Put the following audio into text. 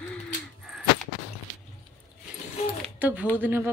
ତ ବହୁତ ଦିନ ହେବ।